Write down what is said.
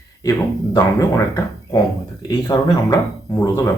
এবং দামেও অনেকটা কম হয়ে থাকে। এই কারণে আমরা মূলত।